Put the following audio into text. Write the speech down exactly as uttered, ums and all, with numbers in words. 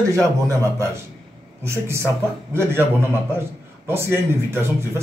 Déjà abonné à ma page. Pour ceux qui ne savent pas, vous êtes déjà abonné à ma page. Donc s'il y a une invitation qui se fait,